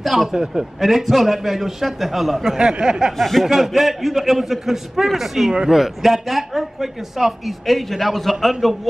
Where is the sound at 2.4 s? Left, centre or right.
Centre.